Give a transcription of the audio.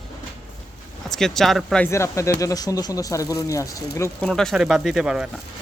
আজকে 4 প্রাইজের আপনাদের জন্য সুন্দর সুন্দর শাড়িগুলো নিয়ে আসছে। এগুলো কোনোটা শাড়ি বাদ দিতে পারবে না।